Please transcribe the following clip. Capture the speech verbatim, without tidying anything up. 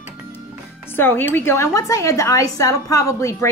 So here we go. And once I add the ice, that'll probably break.